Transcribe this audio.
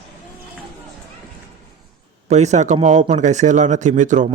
પૈસા કમાવા પણ કાંઈ સહેલા નથી મિત્રો.